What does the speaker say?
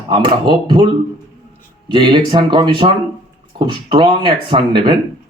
আমরা হোপফুল যে election commission খুব স্ট্রং অ্যাকশন নেবেন।